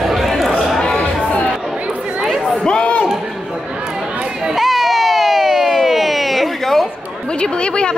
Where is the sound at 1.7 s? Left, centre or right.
Right.